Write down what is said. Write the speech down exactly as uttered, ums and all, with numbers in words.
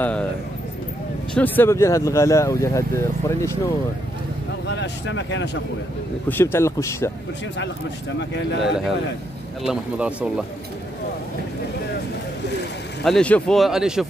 شنو السبب ديال هذا الغلاء وديال هاد الآخرين؟ شنو الغلاء؟ الشتاء ما كايناش أخويا، كلشي متعلق بالشتاء، كلشي متعلق بالشتاء، ما كاين لا اله الا الله، الله محمد رسول الله. غادي نشوفوا غادي نشوفوا.